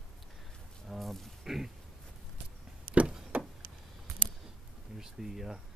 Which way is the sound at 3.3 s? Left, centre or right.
Right.